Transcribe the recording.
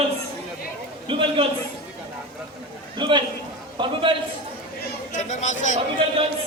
Blue belt girls. Blue belt. Purple belt. Purple belt girls.